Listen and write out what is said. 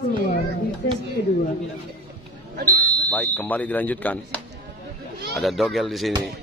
Keluar di set kedua. Baik, kembali dilanjutkan. Ada Dogel di sini.